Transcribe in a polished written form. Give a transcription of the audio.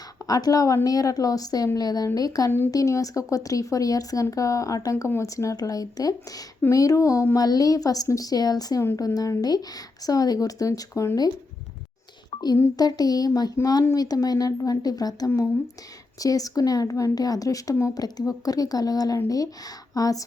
అట్లా 1 ఇయర్ అట్లా వస్తే ఏం లేదండి. కంటిన్యూస్గా ఒక 3-4 ఇయర్స్ కనుక ఆటంకం వచ్చినట్లయితే మీరు మళ్ళీ ఫస్ట్ నుంచి చేయాల్సి ఉంటుందండి. సో అది గుర్తుంచుకోండి. ఇంతటి మహిమాన్వితమైనటువంటి వ్రతము చేసుకునేటువంటి అదృష్టము ప్రతి ఒక్కరికి కలగాలండి. ఆ.